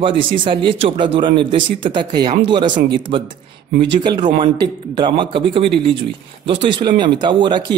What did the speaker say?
बाद इसी साल यश चोपड़ा द्वारा निर्देशित तथा खयाम द्वारा संगीतबद्ध musical romantic drama कभी कभी रिलीज हुई। दोस्तों इस फिल्म में अमिताभ और राखी।